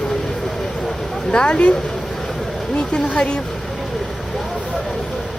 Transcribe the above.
Далі мітингарів.